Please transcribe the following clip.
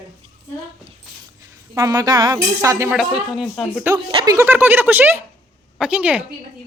ಮಗ ಸಾಧನೆ ಮಾಡಕ್ ಹೋಯ್ತಾನೆ ಅಂತ ಅಂದ್ಬಿಟ್ಟು. ಏ ಪಿಂಕು ಕರ್ಕೋಗಿದ ಖುಷಿ ವಾಕಿಂಗ್ಗೆ.